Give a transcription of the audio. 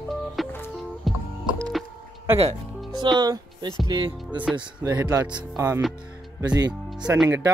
Okay, so basically this is the headlights. I'm busy sanding it down.